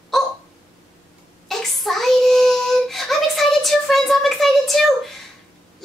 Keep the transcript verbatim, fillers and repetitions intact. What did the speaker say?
Oh, excited! I'm excited too, friends. I'm excited too.